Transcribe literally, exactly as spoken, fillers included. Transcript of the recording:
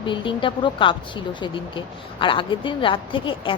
বিল্ডিংটা পুরো কাঁপছিল সেদিনকে। আর আগের দিন রাত থেকে।